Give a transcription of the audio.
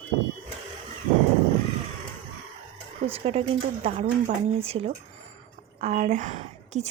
ফুচকাটা কিন্তু দারুণ বানিয়েছিল। আর কিছু।